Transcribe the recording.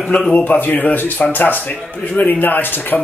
Open up the Warpath universe, it's fantastic, but it's really nice to come